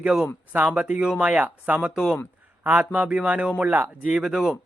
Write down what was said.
സാമ്പത്തികവുമായ സമത്വവും ആത്മാഭിമാനവുമുള്ള ജീവിതവും.